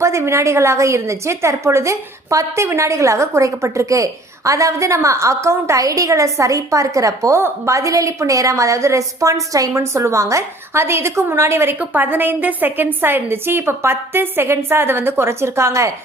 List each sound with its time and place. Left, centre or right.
0.0 s a woman's voice: right